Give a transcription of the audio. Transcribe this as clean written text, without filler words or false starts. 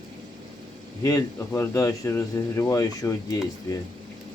Гель охлаждающего разогревающего действия.